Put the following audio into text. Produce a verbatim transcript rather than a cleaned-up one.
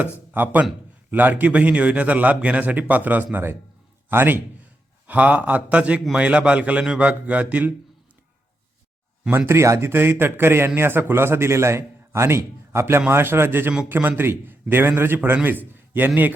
आपण लाडकी बहीण योजनेचा लाभ घेण्यासाठी पात्र असणार आहेत. आणि हा आत्ताच एक महिला बालकल्याण विभागातील मंत्री आदिती तटकरे यांनी असा खुलासा दिलेला आहे आणि आपल्या महाराष्ट्र राज्याचे मुख्यमंत्री देवेंद्रजी फडणवीस यांनी एक.